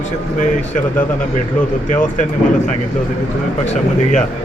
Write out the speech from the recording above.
मी शरददादांना भेटलो होतो, तेव्हाच त्यांनी मला सांगितलं होतं की तुम्ही पक्षामध्ये या.